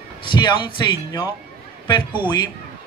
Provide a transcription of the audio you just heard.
Sia un segno per cui.